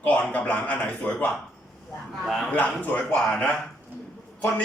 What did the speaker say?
ก่อนกับหลังอันไหนสวยกว่า หลังสวยกว่านะ คน